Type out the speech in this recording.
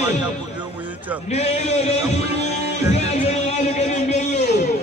Ku biyo mu YouTube. Ne da Zuru sai a ganin Alƙalin Bello.